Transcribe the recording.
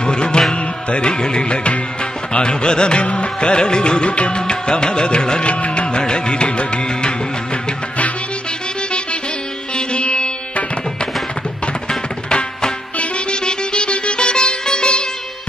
ഒരു മൺതരികളിളകി അനുപദമിൻ കരളിലൊരു പൊൻ കമലദളമിന്നഴകിലിളകി.